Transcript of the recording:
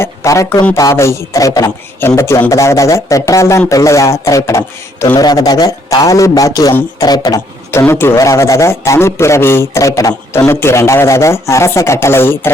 பறக்கும் பாவை திரைப்படம். 89வதாக பெற்றால்தான் பிள்ளையா திரைப்படம். 90வதாக தாலி பாக்கியம் திரைப்படம். 91வதாக தனிப்பிறவி திரைப்படம். 92வதாக அரச கட்டளை.